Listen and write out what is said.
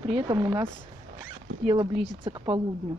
При этом у нас дело близится к полудню.